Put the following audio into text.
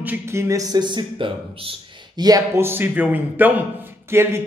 De que necessitamos. E é possível então que ele